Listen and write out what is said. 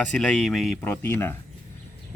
Sila ay may protina.